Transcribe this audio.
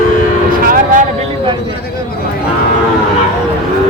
সার।